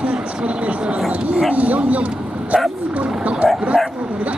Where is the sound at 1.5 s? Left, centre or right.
Right.